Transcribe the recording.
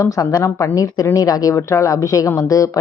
சந்தனம், பன்னீர், திருநீர் ஆகியவற்றால் அபிஷேகம் வந்து.